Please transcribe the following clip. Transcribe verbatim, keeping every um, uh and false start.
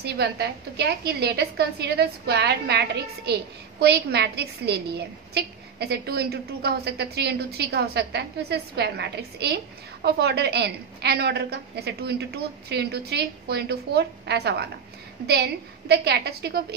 ही बनता है। तो क्या है कि let us consider the square matrix A, कोई एक मैट्रिक्स ले लिए, ठीक, जैसे two into two का हो सकता है, three into three का हो सकता है, तो इसे square matrix A of order n, n order का, जैसे two into two, three into three, four into four, ऐसा वाला। Then the characteristic of